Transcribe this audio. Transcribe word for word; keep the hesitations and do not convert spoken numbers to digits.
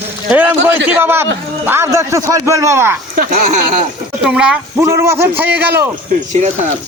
এরকম কইছি বাবা, আর দশটা ছয় বল বাবা, তোমরা পনেরো বছর থেকে গেল।